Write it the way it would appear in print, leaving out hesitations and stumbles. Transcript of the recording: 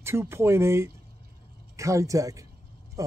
2.8 Keitech.